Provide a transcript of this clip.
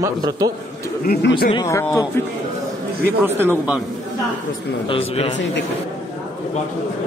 Брато, обясни ми как това пик. Вие просто сте много бавни. Разбирам.